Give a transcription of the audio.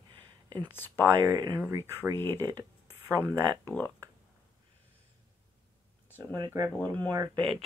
inspired and recreated from that look. So I'm going to grab a little more of Bad